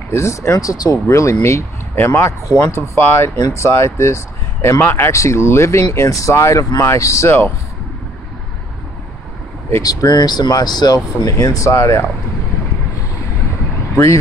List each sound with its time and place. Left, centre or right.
0.1 s speech: left
9.8 s speech: left
11.3 s speech: left